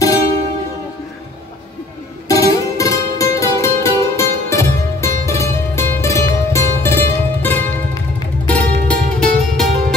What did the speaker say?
(no speech)